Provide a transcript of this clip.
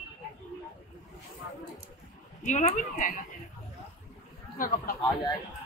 ये वाला भी नहीं आएगा तेरे इसका कपड़ा आ जाएगा।